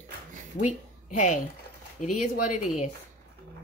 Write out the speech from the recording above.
Hey, it is what it is.